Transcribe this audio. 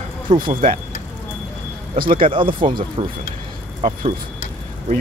Proof of that. Let's look at other forms of proof. Where